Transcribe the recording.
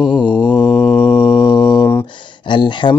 الحمد.